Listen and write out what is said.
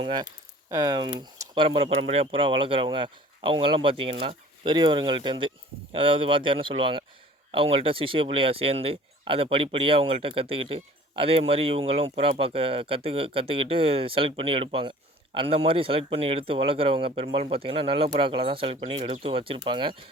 பரம்பரை பரம்பரையாக புறா வளர்க்குறவங்க அவங்கெல்லாம் பார்த்திங்கன்னா பெரியவருங்கள்ட்டேருந்து, அதாவது வாத்தியார்னு சொல்லுவாங்க, அவங்கள்ட்ட சிஷ்ய பிள்ளையா சேர்ந்து அதை படிப்படியாக அவங்கள்ட்ட கற்றுக்கிட்டு அதே மாதிரி இவங்களும் புறா பார்க்க கற்றுக்கிட்டு செலக்ட் பண்ணி எடுப்பாங்க. அந்த மாதிரி செலக்ட் பண்ணி எடுத்து வளர்க்குறவங்க பெரும்பாலும் பார்த்திங்கன்னா நல்ல புறாக்களை தான் செலக்ட் பண்ணி எடுத்து வச்சுருப்பாங்க.